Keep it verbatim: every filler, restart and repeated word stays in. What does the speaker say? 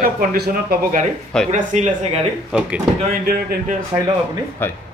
কণ্ডিশ্যনত পাব গাড়ী। হয়। পুৰা চিল আছে গাড়ী। অ'কে। ভিতৰৰ ইণ্টেৰিয়ৰ ইণ্টেৰিয়ৰ চাই লওক আপুনি। হয়।